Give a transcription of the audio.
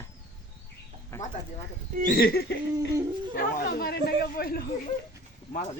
মাথা দিয়ে, মাথা দিয়ে। আমারে নাকি বইলো। মাথা।